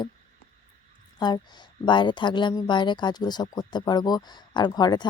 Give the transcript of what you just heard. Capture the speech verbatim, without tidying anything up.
আর বাইরে থাকলে আমি বাইরে কাজগুলো সব করতে পারবো, আর ঘরে থাক।